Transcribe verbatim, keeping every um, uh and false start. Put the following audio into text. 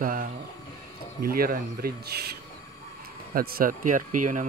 Sa Biliran Bridge. At sa T R P U naman.